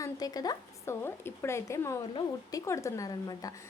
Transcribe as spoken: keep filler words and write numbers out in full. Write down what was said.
అంతే కదా. సో ఇప్పుడైతే మా ఊర్లో ఉట్టి కొడుతున్నారనమాట.